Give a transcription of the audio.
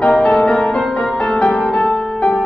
(no speech)